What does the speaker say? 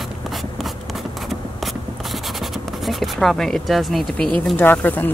I think it does need to be even darker than